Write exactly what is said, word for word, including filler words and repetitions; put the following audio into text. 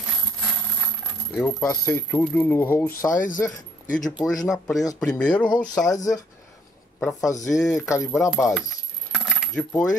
Eu passei tudo no Rollsizer e depois na prensa. Primeiro o Rollsizer para fazer, calibrar a base. Depois